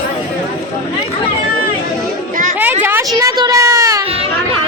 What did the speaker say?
এই যাস না তোরা।